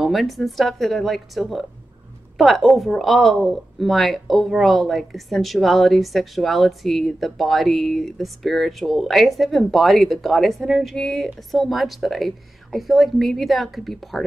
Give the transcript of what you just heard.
Moments and stuff that I like to look. But overall, my overall like sensuality, sexuality, the body, the spiritual, I guess I've embodied the goddess energy so much that I feel like maybe that could be part